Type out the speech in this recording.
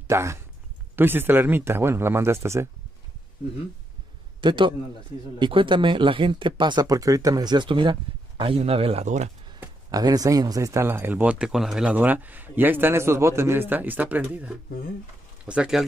Tú hiciste la ermita, bueno, la mandaste a hacer. Teto, y cuéntame, la gente pasa, porque ahorita me decías tú, mira, hay una veladora. A ver, enséñanos, ahí está el bote con la veladora. Y ahí están estos botes, mira, está prendida. O sea que alguien